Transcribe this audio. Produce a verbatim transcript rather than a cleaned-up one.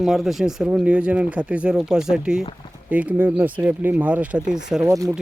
मार्गदर्शन, सर्व नियोजन आणि खात्रीच्या रोपासाठी एकमेव नर्सरी आपली महाराष्ट्रातील सर्वात मोठी.